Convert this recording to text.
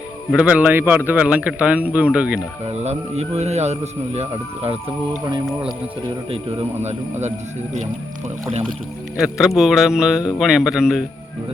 ഇവിടെ വെള്ളം, ഈ പാടത്ത് വെള്ളം കിട്ടാൻ ബുദ്ധിമുട്ടൊക്കെ ഉണ്ടോ? വെള്ളം ഈ പൂവിന് യാതൊരു പ്രശ്നവുമില്ല. അടുത്ത പൂവ് പണിയുമ്പോൾ വെള്ളത്തിന് ചെറിയൊരു ടൈറ്റ് വരും. എന്നാലും അത് അഡ്ജസ്റ്റ് ചെയ്ത് പണിയാൻ പറ്റും. എത്ര പൂ ഇവിടെ നമ്മൾ പണിയാൻ പറ്റുന്നുണ്ട്? ഇവിടെ?